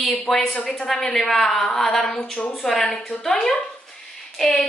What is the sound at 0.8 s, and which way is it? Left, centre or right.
A woman's voice, centre.